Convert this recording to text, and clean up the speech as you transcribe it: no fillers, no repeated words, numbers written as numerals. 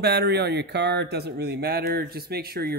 Battery on your car, it doesn't really matter. Just make sure your